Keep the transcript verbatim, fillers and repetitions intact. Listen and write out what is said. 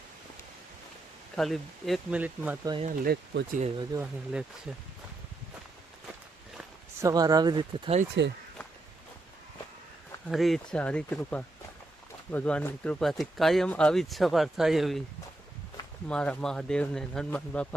ખાલી એક મિનિટમાં તો અહીંયા લેક પહોંચી આવ્યો. જો, અહીંયા લેક છે. સવાર આવી રીતે થાય છે. હરી ઈચ્છા, હરી કૃપા, ભગવાનની કૃપાથી કાયમ આવી જ સવાર થાય એવી મારા મહાદેવને, હનુમાન બાપા.